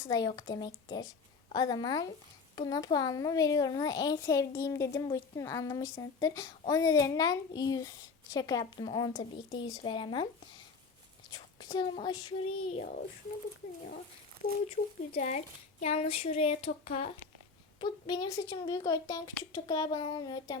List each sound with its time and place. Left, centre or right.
0.1 s a woman's voice: centre
11.3 s a woman's voice: centre
15.1 s a woman's voice: left